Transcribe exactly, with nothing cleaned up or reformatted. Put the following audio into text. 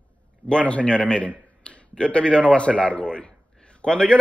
Bueno, señores, miren, este video no va a ser largo hoy. Cuando yo